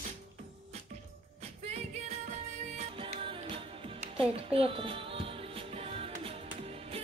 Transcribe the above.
Ito, ito.